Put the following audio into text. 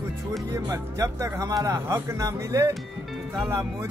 छोड़िए मत, जब तक हमारा हक ना मिले तो साला मोदी।